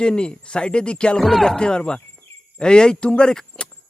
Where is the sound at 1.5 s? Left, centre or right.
Left.